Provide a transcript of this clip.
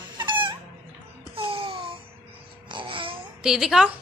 ठीक दिखाओ।